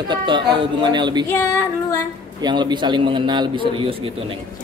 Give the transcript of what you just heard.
Dekat ke hubungan yang lebih Iya, duluan. Yang lebih saling mengenal, lebih serius gitu, Neng.